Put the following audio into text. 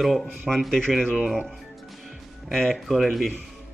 Quante ce ne sono? Eccole lì.